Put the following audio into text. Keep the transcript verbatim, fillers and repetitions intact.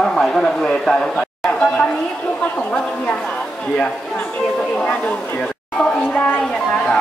ใหม่ก็ลังเลใจสงสัย ตอนนี้ผู้เข้าส่งว่าเคลียร์ เบียร์ เคลียร์ตัวเองน่าดู เคลียร์ โต๊ะนี้ได้นะคะ